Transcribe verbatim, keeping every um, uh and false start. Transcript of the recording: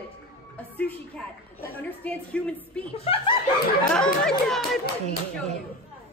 A sushi cat that understands human speech. Oh my god! Let me show you.